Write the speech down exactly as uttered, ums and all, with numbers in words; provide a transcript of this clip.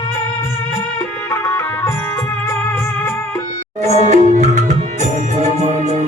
(no speech)